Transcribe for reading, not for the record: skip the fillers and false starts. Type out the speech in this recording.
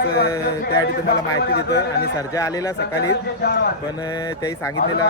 त्यासाठी तुम्हाला माहिती देतोय. आणि सर्जा आलेला सकाळीच, पण त्याही सांगितलेला.